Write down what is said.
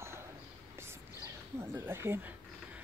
Bismillahirrahmanirrahim.